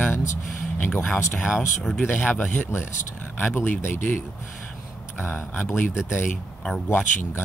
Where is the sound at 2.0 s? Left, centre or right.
Left.